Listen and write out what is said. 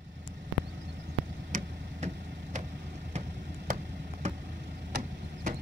(no speech)